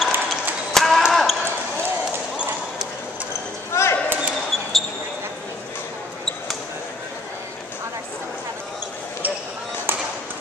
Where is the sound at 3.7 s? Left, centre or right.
Left.